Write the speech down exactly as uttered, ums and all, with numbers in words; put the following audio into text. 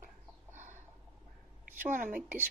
Just wanna make this.